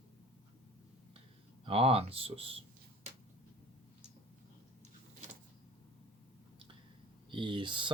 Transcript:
Ансус. Іса.